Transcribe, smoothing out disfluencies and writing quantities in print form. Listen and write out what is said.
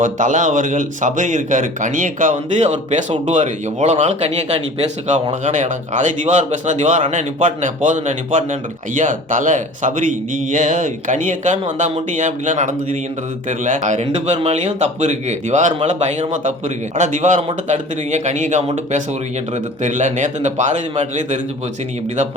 தலா அவர்கள், சபரி இருக்காரு, கனியக்கா வந்து அவர் பேச விடுவாரு. எவ்வளவு நாள் கனியக்கா நீ பேசுக்கா, உனக்கான இடம். அதே திவார் பேசினா திவார் அண்ணா நிப்பாட்டினேன் போதும் நான் நிப்பாட்டினேன்ற. ஐயா தலை சபரி நீ ஏன் கனியக்கான்னு வந்தா மட்டும் ஏன் இப்படிலாம் நடந்துக்கிறீங்கன்றது தெரியல. ரெண்டு பேர் மேலேயும் தப்பு இருக்கு. திவார் மேல பயங்கரமா தப்பு இருக்கு. ஆனா திவாரை மட்டும் தடுத்துருவீங்க, கனியக்கா மட்டும் பேச விடுறீங்கன்றது தெரியல. நேத்து இந்த பார்வதி மேட்டர்லயே தெரிஞ்சு போச்சு நீ இப்படிதான்.